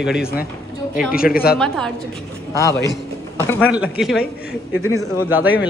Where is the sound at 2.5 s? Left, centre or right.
Centre.